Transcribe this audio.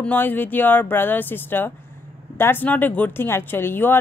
Noise with your brother, sister. That's not a good thing actually. You are.